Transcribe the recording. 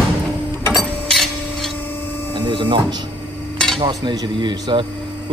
And there's a notch. Nice and easy to use. So